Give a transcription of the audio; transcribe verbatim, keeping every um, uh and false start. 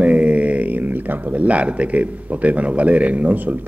Nel campo dell'arte che potevano valere non soltanto